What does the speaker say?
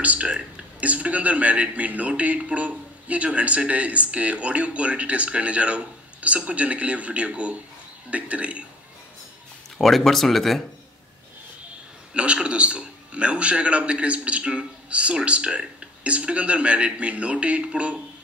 Start. इस video के अंदर मैं Redmi Note 8 Pro ये जो हैंडसेट है इसके audio quality test करने जा रहा हूँ, तो सब कुछ जानने के लिए वीडियो को देखते रहिए। और एक बार सुन लेते हैं। नमस्कार दोस्तों, मैं हूँ शेखर, आप देख रहे हैं digital soul start. इस वीडियो के अंदर मैं Redmi Note 8 Pro।